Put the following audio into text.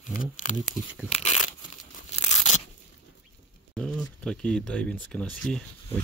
На липучках. Ну, такие дайвинские носки.